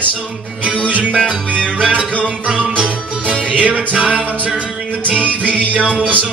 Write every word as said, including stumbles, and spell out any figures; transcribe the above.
Some confusion about where I come from. Every time I turn the T V on, some.